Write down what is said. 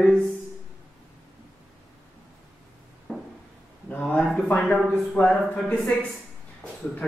Is now I have to find out the square of 36. So